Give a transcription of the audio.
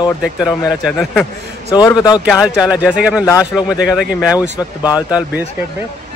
और देखते रहो मेरा चैनल। सो और बताओ क्या हाल चाल है। जैसे कि आपने लास्ट व्लॉग में देखा था कि मैं हूँ इस वक्त बालटाल बेस कैंप में।